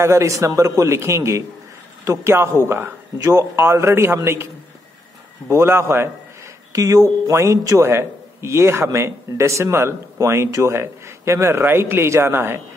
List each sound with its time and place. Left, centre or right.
0.0 s a man's voice: right
5.5 s a man's voice: right
6.7 s a man's voice: right